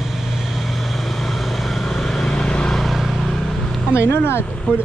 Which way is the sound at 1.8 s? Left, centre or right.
Centre.